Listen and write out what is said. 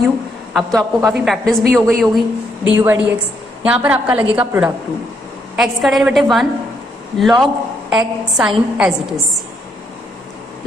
U. अब तो आपको काफी प्रैक्टिस भी हो गई होगी du by dx। यहाँ पर आपका लगेगा product rule, x का derivative 1, log x sin as it is।